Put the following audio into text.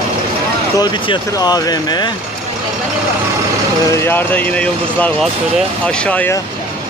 Dolby Theater AVM. Yerde yine yıldızlar var. Şöyle aşağıya.